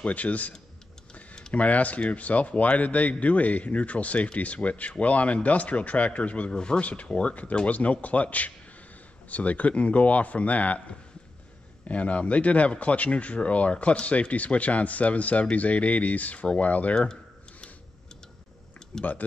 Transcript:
Switches. You might ask yourself, why did they do a neutral safety switch? Well, on industrial tractors with reversatorque, there was no clutch, so they couldn't go off from that. And they did have a clutch neutral or clutch safety switch on 770s, 880s for a while there. But